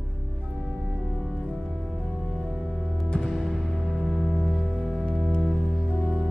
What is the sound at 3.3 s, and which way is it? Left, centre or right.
Music, centre.